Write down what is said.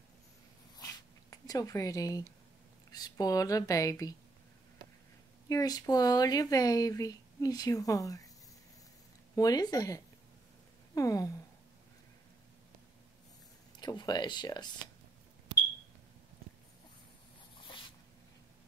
So pretty. Spoiled a baby. You're a spoiled little baby. Yes, you are. What is it? Oh, so precious.